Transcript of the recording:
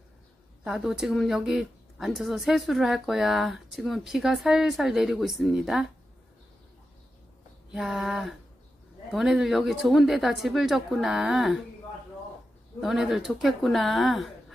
나도 지금 여기 앉아서 세수를 할 거야. 지금은 비가 살살 내리고 있습니다. 야, 너네들 여기 좋은 데다 집을 졌구나. 너네들 좋겠구나.